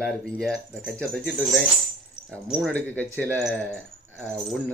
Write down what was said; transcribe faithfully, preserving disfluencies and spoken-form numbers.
நல்லா இருப்பீங்க. இந்த கச்சை தைச்சிட்டு இருக்கிறேன். மூணு அடுக்கு கச்சையில் ஒன்று.